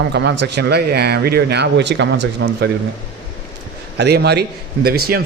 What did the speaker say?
Comment செக்ஷனில் என் video ஞாபகம் வச்சு கமெண்ட் செக்ஷன் வந்து பதிவிடுங்க. அதே மாதிரி இந்த விஷயம்.